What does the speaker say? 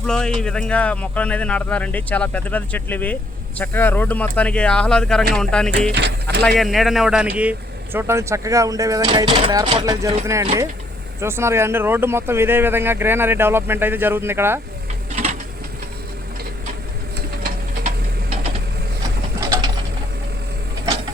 లో ఈ విధంగా మొక్కలు అనేది నాటుతున్నారండి. చాలా పెద్ద పెద్ద చెట్లు ఇవి. చక్కగా రోడ్డు మొత్తానికి ఆహ్లాదకరంగా ఉండటానికి, అట్లాగే నీడనివ్వడానికి, చూడటానికి చక్కగా ఉండే విధంగా అయితే ఇక్కడ ఏర్పాట్లు అయితే జరుగుతున్నాయండి. చూస్తున్నారు కదండి, రోడ్డు మొత్తం ఇదే విధంగా గ్రీనరీ డెవలప్మెంట్ అయితే జరుగుతుంది ఇక్కడ.